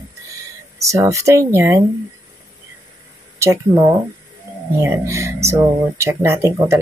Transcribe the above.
So, after nyan, check mo. Ayan. So, check natin kung talaga